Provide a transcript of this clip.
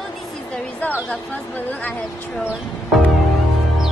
This is the result of the first balloon I have thrown.